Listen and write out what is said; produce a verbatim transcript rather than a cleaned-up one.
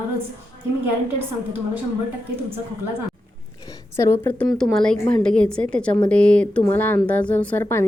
हे मी गॅरंटेड सांगते तुम्हाला, शंभर टक्के तुमचा खोकला जाणार. सर्वप्रथम तुम्हाला एक भांडं घ्यायचं आहे, त्याच्यामध्ये तुम्हाला अंदाजानुसार पाणी.